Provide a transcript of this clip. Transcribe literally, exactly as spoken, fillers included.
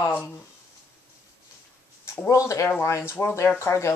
Um, World Airlines, World Air Cargo.